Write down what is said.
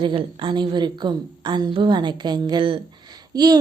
அனைவருக்கும் அன்பு வணக்கங்கள்.